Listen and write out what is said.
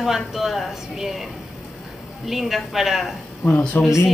Van todas bien lindas para Bueno, son lucir.